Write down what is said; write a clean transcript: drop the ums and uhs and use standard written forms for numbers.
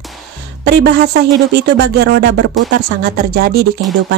Peribahasa hidup itu bagai roda berputar sangat terjadi di kehidupan.